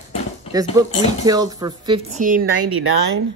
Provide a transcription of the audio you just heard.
This book retailed for $15.99.